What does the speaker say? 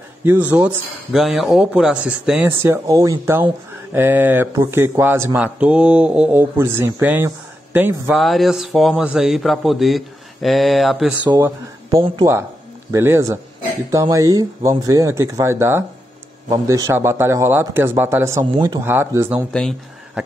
E os outros ganham ou por assistência, ou então porque quase matou, ou por desempenho. Tem várias formas aí para poder a pessoa pontuar, beleza? Então aí, vamos ver o que que vai dar. Vamos deixar a batalha rolar, porque as batalhas são muito rápidas, não tem